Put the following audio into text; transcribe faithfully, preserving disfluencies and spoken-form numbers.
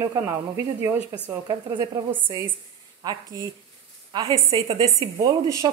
Meu canal. No vídeo de hoje, pessoal, eu quero trazer para vocês aqui a receita desse bolo de chocolate.